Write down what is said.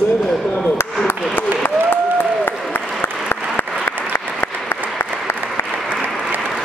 Scene tamo.